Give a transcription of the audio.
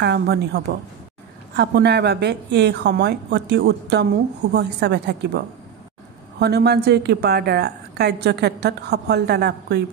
আৰম্ভণি হ'ব। আপোনাৰ বাবে এই সময় অতি উত্তমো শুভ হিচাপে থাকিব। হনুমানজীৰ কৃপাৰ দ্বাৰা কাৰ্যক্ষেত্ৰত সফলতা লাভ কৰিব।